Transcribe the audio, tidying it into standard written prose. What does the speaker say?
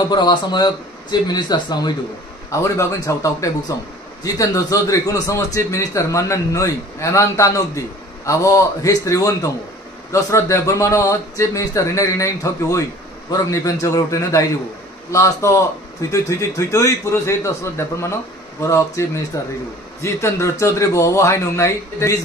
Borok asamoyo chief minister swnamwi tongo. Aboni bagwi sao takhuk tei bukhuk. Jitendra Chaudhary kuno somoy chief minister mannani hinwi emang ta nukdi. Abo history o tongo. Dasarath Debbarma no chief minister rinai rinai thokiwi borok Nripen Chakraborty no dai rio. Last o thwitwi thwitwi thwitwi puro se Dasarath Debbarma no borok chief minister rio. Jitendra Chaudhary bo obo hai nungnai 20.